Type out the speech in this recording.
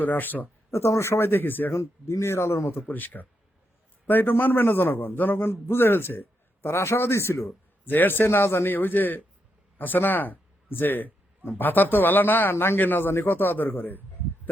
করে আসছো, এটা তো আমরা সবাই দেখেছি, এখন দিনের আলোর মতো পরিষ্কার। তাই এটা মানবে না জনগণ। জনগণ বুঝে ফেলছে, তার আশাবাদী ছিল যে এর সে না জানি ওই যে আছে না যে ভাতার তো ভালো না, নাঙ্গে না জানি কত আদর করে।